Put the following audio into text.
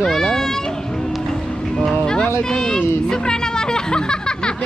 होला। उहाँलाई चाहिँ। सुप्राना।